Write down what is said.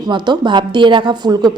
মতো ভাপ দিয়ে রাখা ফুলকপি।